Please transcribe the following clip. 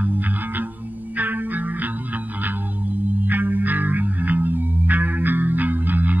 (no speech)